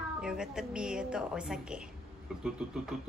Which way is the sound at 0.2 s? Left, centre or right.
Centre.